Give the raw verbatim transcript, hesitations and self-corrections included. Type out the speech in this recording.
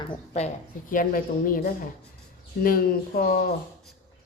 หกแปดสิเขียนไว้ตรงนี้เลยค่ะ หนึ่งพอ